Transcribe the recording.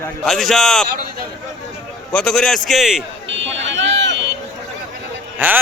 হাজি সাহেব, কত করে আজকে? হ্যাঁ।